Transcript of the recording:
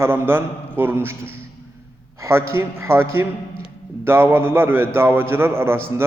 Haramdan korunmuştur. Hakim davalılar ve davacılar arasında.